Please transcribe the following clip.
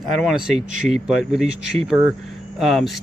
I don't want to say cheap, but with these cheaper